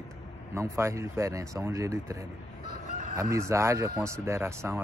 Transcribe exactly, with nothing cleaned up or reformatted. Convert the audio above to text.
Não faz diferença onde ele treina. Amizade, a consideração.